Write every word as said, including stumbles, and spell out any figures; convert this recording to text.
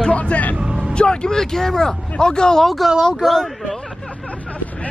Content! John, give me the camera! I'll go, I'll go, I'll go! Run, bro.